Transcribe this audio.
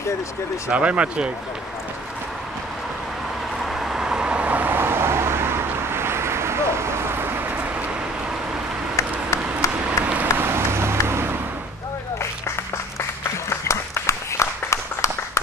Kiedyś. Dawaj, Maciek.